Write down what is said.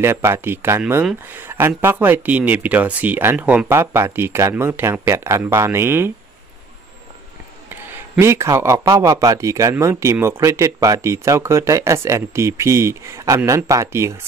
လႄႈ ပႃႇတီႇၵၢၼ်မိူင်း ဢၼ်ပၵ်းဝႆႉတီႈၼေႇပျီႇတေႃႇ သီႇဢၼ် ႁူမ်ႈပႃးပႃႇတီႇၵၢၼ်မိူင်းထႅင်ႈပႅတ်ႇဢၼ် ဝႃႈၼႆ။ မီးၶၢဝ်ႇဢွၵ်ႇပႃးဝႃႈ ပႃႇတီႇၵၢၼ်မိူင်း တီႇမူဝ်ႇၶရႅတ်ႉတိၵ်ႉပႃႇတီႇၸၢဝ်းၶိူဝ်းတႆး SNDP ဢမ်ႇၼၼ် ပႃႇတီႇ